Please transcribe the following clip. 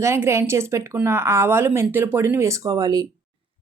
Grind చేసి పెట్టుకున్న ఆవాలు, మెంతుల పొడిని వేసుకోవాలి.